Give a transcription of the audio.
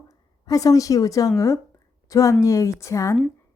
화성시 우정읍 조암리에 위치한